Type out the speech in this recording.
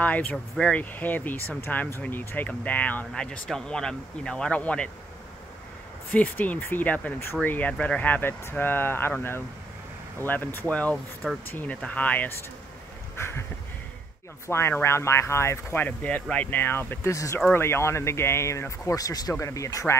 Hives are very heavy sometimes when you take them down, and I just don't want them, you know, I don't want it 15 feet up in a tree. I'd rather have it, I don't know, 11, 12, 13 at the highest. I'm flying around my hive quite a bit right now, but this is early on in the game, and of course they're still going to be attracted.